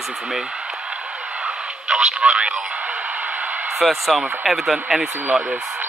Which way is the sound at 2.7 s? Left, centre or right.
Right.